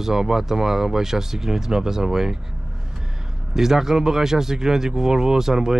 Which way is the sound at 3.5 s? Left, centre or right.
Centre.